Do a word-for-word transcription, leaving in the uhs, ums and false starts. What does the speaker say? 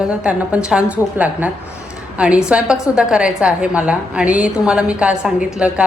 त्यांना पण छान झोप लागणार. आणि स्वयंपाकसुद्धा करायचा आहे मला. आणि तुम्हाला मी काल सांगितलं का.